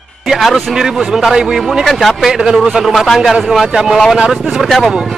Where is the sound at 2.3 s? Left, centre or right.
Centre.